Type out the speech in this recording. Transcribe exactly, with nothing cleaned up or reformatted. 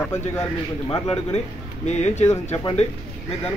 సర్పంచ్ గారు మీరు కొంచెం మాట్లాడుకుని మీ ఏం చేయాలని చెప్పండి. మీరు దాన్ని.